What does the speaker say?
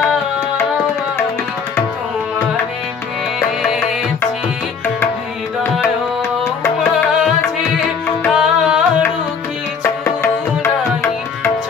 আমি তোমারে পেয়েছি, হৃদয় মাঝে আরো কিছু নাই।